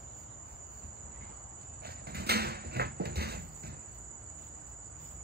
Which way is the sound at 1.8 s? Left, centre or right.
Right.